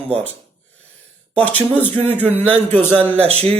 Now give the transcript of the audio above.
Var. Bakımız günü-gündən gözəlləşir.